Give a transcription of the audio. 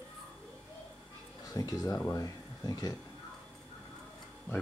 I think it's that way. I think it. I